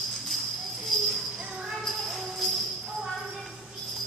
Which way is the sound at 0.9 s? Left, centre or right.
Centre.